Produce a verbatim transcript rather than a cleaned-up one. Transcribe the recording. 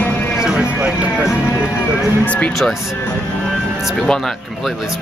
So it's like Speechless. Spe- well, not completely.